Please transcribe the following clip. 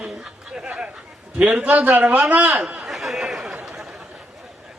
ફેર તો ચડવાના જ.